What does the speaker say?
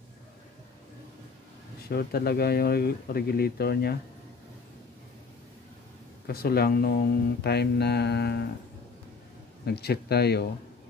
Short talaga yung regulator niya. Kaso lang nung time na nag-check tayo,